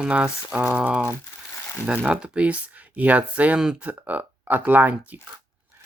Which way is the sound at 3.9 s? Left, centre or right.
Right.